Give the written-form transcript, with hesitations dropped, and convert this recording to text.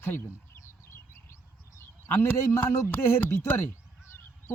খাইবেন। আপনার এই মানব দেহের ভিতরে।